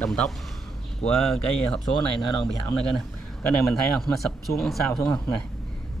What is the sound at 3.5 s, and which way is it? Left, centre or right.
A man's voice, centre.